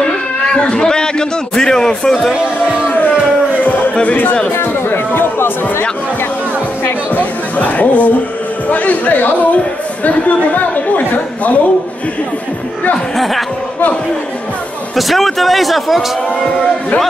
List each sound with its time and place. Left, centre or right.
0.7 s a man's voice: centre
3.6 s music: left
3.9 s speech: left
4.6 s speech: left
7.1 s music: left
8.6 s a man's voice: left
15.0 s speech: centre